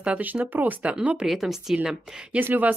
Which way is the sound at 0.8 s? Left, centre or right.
Right.